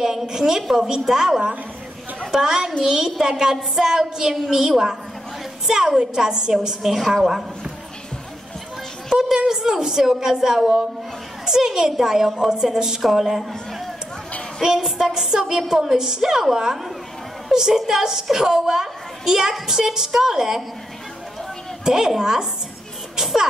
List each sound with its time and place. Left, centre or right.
0.0 s a woman's voice: centre
9.1 s a woman's voice: centre
14.6 s a woman's voice: centre
21.8 s a woman's voice: centre